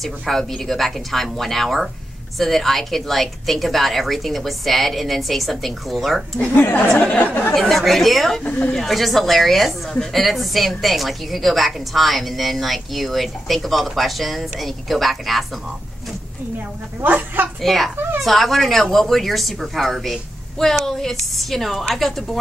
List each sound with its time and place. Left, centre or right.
0.0 s a woman's voice: centre
6.5 s speech: left
7.5 s a woman's voice: centre
8.5 s speech: left
8.7 s a woman's voice: centre
17.0 s speech: right
17.6 s a woman's voice: centre